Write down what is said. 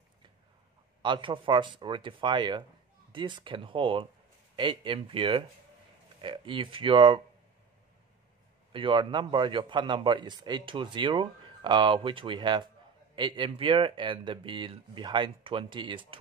Ultrafast rectifier. This can hold 8 ampere. If your part number is 820, which we have 8 ampere, and the behind 20 is